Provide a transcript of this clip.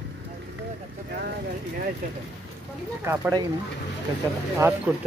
कापड आहे की नाही, त्याच्यात आत कुठं.